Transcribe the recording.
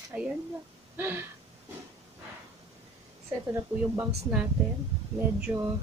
Ayan na. So, ito na po yung bangs natin. Medyo